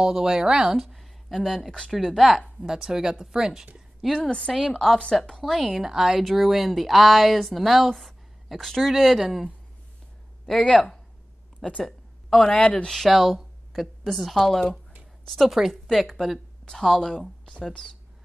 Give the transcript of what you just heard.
All the way around, and then extruded that. And that's how we got the fringe. Using the same offset plane, I drew in the eyes and the mouth, extruded, and there you go. That's it. Oh, and I added a shell. This is hollow. It's still pretty thick, but it's hollow. So that's